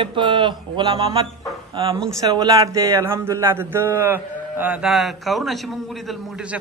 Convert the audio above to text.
په غلام محمد موږ سره ولاړ دی. الحمدلله د دا کارونه چې موږ ولیدل، موږ ډېر.